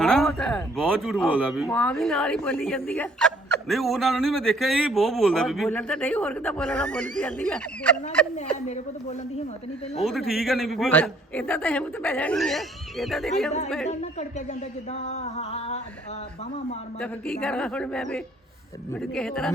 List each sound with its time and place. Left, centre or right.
0.0 s speech: centre
10.0 s speech: centre
14.0 s a sound: left
17.4 s speech: centre